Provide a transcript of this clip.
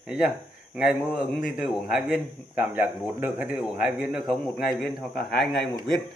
Thấy chưa? Ngày mưa ứng thì tôi uống 2 viên, cảm giác nuốt được thì uống 2 viên, nó không một ngày viên hoặc là 2 ngày một viên.